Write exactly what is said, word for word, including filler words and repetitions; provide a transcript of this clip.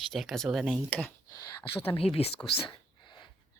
Бачите, яка зелененька. А що там гібіскус?